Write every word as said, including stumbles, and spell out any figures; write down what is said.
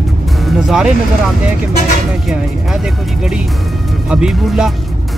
नज़ारे नज़र आते हैं कि मैं कहना क्या है। यह देखो जी गढ़ी हबीबुल्ला।